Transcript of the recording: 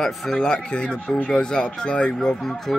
Back for Latkin, the ball goes out of play. Robin.